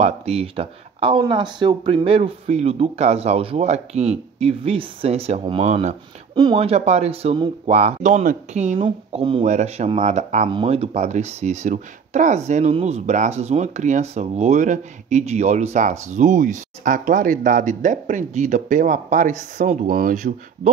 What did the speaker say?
Batista, ao nascer o primeiro filho do casal Joaquim e Vicência Romana, um anjo apareceu no quarto. Dona Quino, como era chamada a mãe do Padre Cícero, trazendo nos braços uma criança loira e de olhos azuis. A claridade depreendida pela aparição do anjo,